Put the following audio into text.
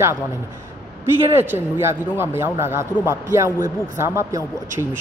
ကျသွားနိုင်တယ်။ပြီးခဲ့တဲ့နွေရာသီတုန်းကမရောင်းတာကသူတို့မှာပြန်ဝယ်ဖို့ကစားသမားပြောင်းဖို့အချိန်မ